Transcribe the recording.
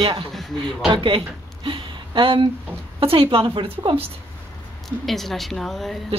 Ja, oké. Wat zijn je plannen voor de toekomst? Internationaal rijden.